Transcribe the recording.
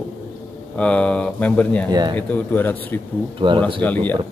Membernya itu 200.000, murah sekali ya.